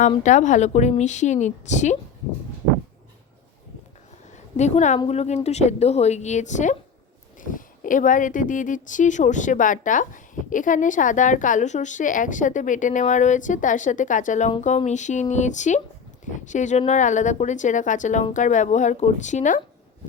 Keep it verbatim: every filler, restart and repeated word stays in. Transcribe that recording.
আমটা ভালো করে মিশিয়ে নিচ্ছি। দেখুন, আমগুলো কিন্তু সেদ্ধ হয়ে গিয়েছে। এবার এতে দিয়ে দিচ্ছি সর্ষে বাটা। এখানে সাদা আর কালো সর্ষে একসাথে বেটে নেওয়া রয়েছে, তার সাথে কাঁচা লঙ্কাও মিশিয়ে নিয়েছি, সেই জন্য আর আলাদা করে চেরা কাঁচা লঙ্কার ব্যবহার করছি না।